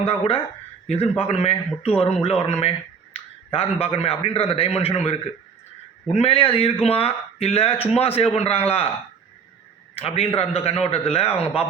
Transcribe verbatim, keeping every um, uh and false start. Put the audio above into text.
வந்தால் கூட எதுன்னு பார்க்கணுமே, முத்து அருண் உள்ளே வரணுமே, யாருன்னு பார்க்கணுமே அப்படின்ற அந்த டைமென்ஷனும் இருக்குது. உண்மையிலேயே அது இருக்குமா, இல்லை சும்மா சேவ் பண்ணுறாங்களா அப்படின்ற அந்த கண்ணோட்டத்தில் அவங்க பார்ப்பாங்க.